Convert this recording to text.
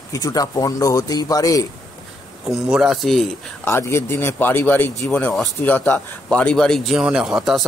কিছুটা পণ্ড হতেই পারে। কুম্ভ রাশি, আজকের দিনে পারিবারিক জীবনে অস্থিরতা, পারিবারিক জীবনে হতাশা।